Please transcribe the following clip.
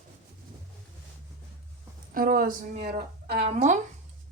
Розмір М.